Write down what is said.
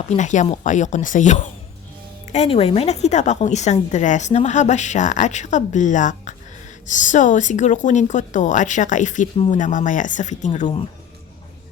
Pinahiya mo ko, ayoko na sa'yo. Anyway, may nakita pa akong isang dress na mahaba siya at saka black. So, siguro kunin ko to at saka i-fit muna mamaya sa fitting room.